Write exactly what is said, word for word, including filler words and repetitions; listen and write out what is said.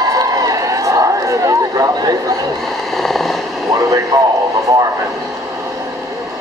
All right, the ground paper. What do they call the varmints?